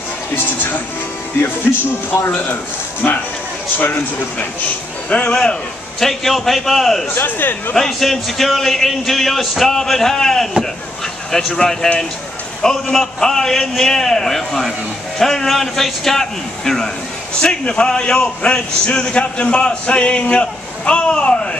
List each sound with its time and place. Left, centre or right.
0.4 s speech: left
3.7 s speech: left
5.1 s a man's voice: centre
6.0 s a man's voice: centre
7.2 s speech: left
7.7 s a man's voice: centre
11.5 s a man's voice: centre